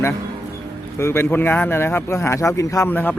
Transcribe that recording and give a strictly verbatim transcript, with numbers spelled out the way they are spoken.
นะ คือเป็นคนงานนะครับ ก็หาเช้ากินค่ำนะครับ